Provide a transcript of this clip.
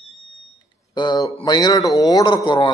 ഭയങ്കരമായിട്ട് ഓർഡർ കുറവാണ്.